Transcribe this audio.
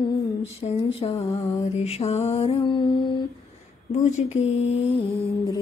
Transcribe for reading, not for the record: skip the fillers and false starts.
संसारसारं भुजगेन्द्र।